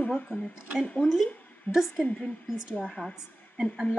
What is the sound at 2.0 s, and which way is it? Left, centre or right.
A woman's voice, left.